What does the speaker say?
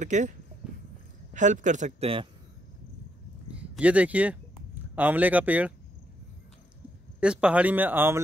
के हेल्प कर सकते हैं। ये देखिए आंवले का पेड़, इस पहाड़ी में आंवला।